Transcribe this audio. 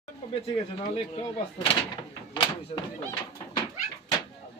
বেঁচে গেছে, নাহলে একটাও বাঁচত না। যে পয়সা ছিল।